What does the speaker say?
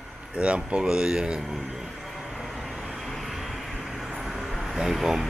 Quedan pocos de ellos en el mundo. Están con